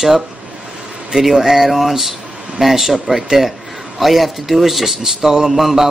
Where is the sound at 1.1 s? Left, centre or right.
Centre.